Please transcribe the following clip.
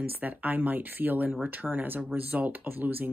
That I might feel in return as a result of losing.